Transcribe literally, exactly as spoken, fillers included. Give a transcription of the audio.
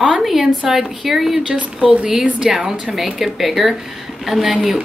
On the inside here, you just pull these down to make it bigger, and then you